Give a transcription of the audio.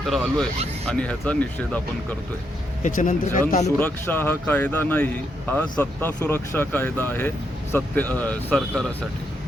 आलोय आणि ह्याचा निषेध आपण करतोय. याच्यानंतर काय तालुका जनसुरक्षा हा कायदा नाही, हा सत्ता सुरक्षा कायदा आहे सरकारासाठी.